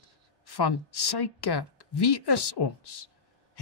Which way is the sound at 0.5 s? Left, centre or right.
Left.